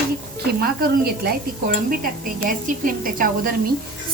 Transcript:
खिमा करून घेतलाय, ती कोळंबी टाकते. गॅसची फ्लेम त्याच्या अगोदर मी.